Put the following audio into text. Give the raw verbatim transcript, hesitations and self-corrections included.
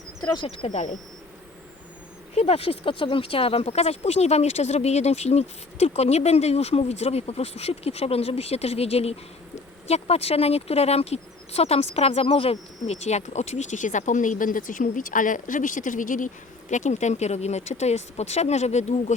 Troszeczkę dalej. Chyba wszystko, co bym chciała Wam pokazać. Później Wam jeszcze zrobię jeden filmik, tylko nie będę już mówić, zrobię po prostu szybki przegląd, żebyście też wiedzieli, jak patrzę na niektóre ramki, co tam sprawdzam. Może, wiecie, jak oczywiście się zapomnę i będę coś mówić, ale żebyście też wiedzieli, w jakim tempie robimy, czy to jest potrzebne, żeby długo